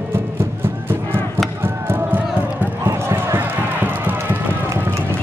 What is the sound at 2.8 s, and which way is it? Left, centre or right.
Basketball bounce, right.